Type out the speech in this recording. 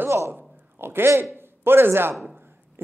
Resolve, ok? Por exemplo,